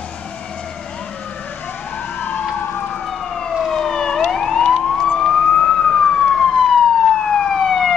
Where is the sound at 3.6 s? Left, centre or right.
Centre.